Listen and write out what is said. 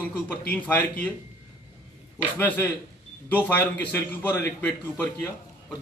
उनके ऊपर 3 फायर किए, उसमें से 2 फायर उनके सिर के ऊपर और एक पेट के ऊपर किया। और।